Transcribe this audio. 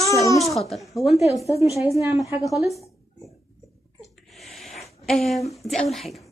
ومش خطر. هو انت يا أستاذ مش عايزني اعمل حاجة خالص؟ دي أول حاجة.